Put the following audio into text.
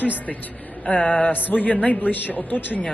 Чистить своє найближче оточення.